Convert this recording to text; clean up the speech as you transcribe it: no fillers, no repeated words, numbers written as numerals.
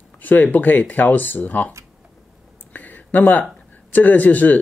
所以不可以挑食哈。那么这个就是。